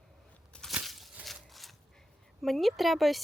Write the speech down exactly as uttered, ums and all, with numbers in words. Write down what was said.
Мені треба.